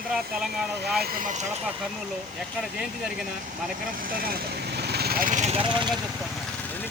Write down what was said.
ఆంధ్ర, తెలంగాణ, రాయలసీమ, కడప, కర్నూలు ఎక్కడ జయంతి జరిగినా మన విగ్రహం ఫోటోనే ఉంటుంది. అది నేను గర్వంగా చెప్తున్నాను.